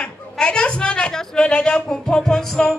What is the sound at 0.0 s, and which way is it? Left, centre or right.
Speech, centre.